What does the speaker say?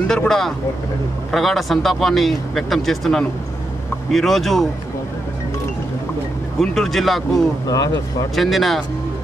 అందరూ కూడా ప్రగాఢ సంతాపాన్ని వ్యక్తం చేస్తున్నాను. ఈరోజు గుంటూరు జిల్లాకు చెందిన